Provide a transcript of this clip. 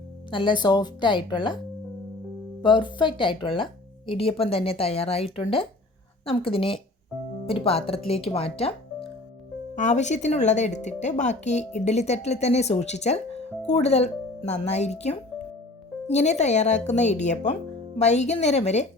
നല്ല സോഫ്റ്റായിട്ടുള്ള പെർഫെക്റ്റ് ആയിട്ടുള്ള ഇടിയപ്പം തന്നെ തയ്യാറായിട്ടുണ്ട്. നമുക്കിതിനെ ഒരു പാത്രത്തിലേക്ക് മാറ്റാം. ആവശ്യത്തിനുള്ളത് എടുത്തിട്ട് ബാക്കി ഇഡ്ഡലിത്തട്ടിൽ തന്നെ സൂക്ഷിച്ചാൽ കൂടുതൽ നന്നായിരിക്കും. ഇങ്ങനെ തയ്യാറാക്കുന്ന ഇടിയപ്പം വൈകുന്നേരം വരെ